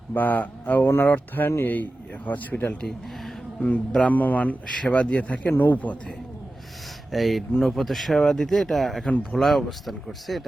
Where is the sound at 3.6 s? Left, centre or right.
Left.